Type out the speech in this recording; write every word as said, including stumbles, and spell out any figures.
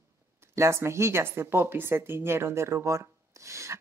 Las mejillas de Poppy se tiñeron de rubor.